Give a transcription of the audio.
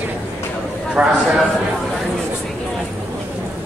Tricep.